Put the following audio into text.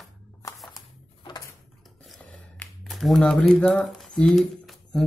Una brida y un